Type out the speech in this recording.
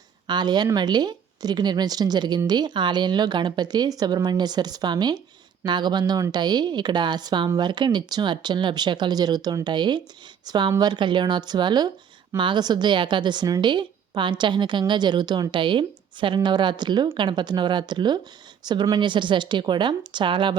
ఆలయాన్ని మళ్ళీ తిరిగి నిర్మించడం జరిగింది. ఆలయంలో గణపతి, సుబ్రహ్మణ్యేశ్వర స్వామి, నాగబంధం ఉంటాయి. ఇక్కడ స్వామివారికి నిత్యం అర్చనలు, అభిషేకాలు జరుగుతూ ఉంటాయి. స్వామివారి కళ్యాణోత్సవాలు మాఘశుద్ధ ఏకాదశి నుండి పాంచాహ్నికంగా జరుగుతూ ఉంటాయి. శరన్నవరాత్రులు, గణపతి నవరాత్రులు, సుబ్రహ్మణ్యేశ్వర షష్ఠి కూడా చాలా.